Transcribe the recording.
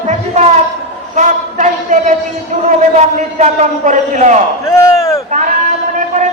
ফ্যাসিবাদ সবচাইতে বেশি জুলুম এবং নির্যাতন করেছিল। তারা মনে করে।